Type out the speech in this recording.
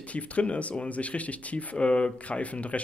Tief drin ist und sich richtig tiefgreifend